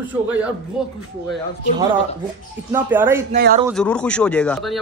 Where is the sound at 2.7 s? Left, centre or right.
Centre.